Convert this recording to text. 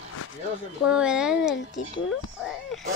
Como verán en el título.